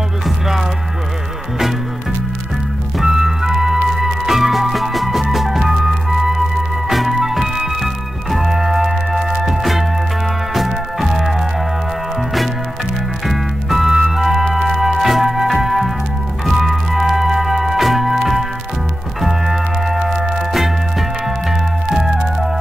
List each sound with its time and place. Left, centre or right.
3.0 s music: centre
13.3 s music: centre